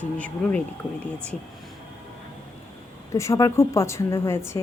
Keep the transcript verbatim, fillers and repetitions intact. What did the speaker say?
জিনিসগুলো রেডি করে দিয়েছি। তো সবার খুব পছন্দ হয়েছে।